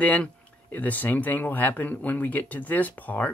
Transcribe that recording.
Then the same thing will happen when we get to this part.